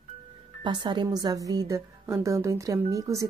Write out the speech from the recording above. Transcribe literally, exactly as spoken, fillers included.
Passaremos a vida andando entre amigos e